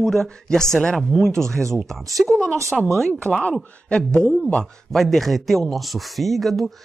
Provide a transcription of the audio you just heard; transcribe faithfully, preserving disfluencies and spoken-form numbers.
E acelera muitos resultados. Segundo a nossa mãe, claro, é bomba, vai derreter o nosso fígado.